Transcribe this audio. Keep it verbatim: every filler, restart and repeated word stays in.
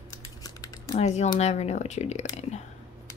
Otherwise you'll never know what you're doing.